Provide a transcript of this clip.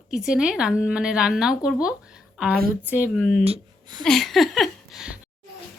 কিচেনে মানে রান্নাও করব, আর হচ্ছে।